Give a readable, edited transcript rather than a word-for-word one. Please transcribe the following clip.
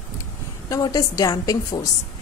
Now what is damping force?